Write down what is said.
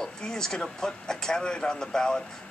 He is going to put a candidate on the ballot.